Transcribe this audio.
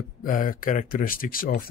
Characteristics of